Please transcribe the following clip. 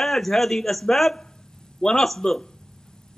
هذه الأسباب ونصبر.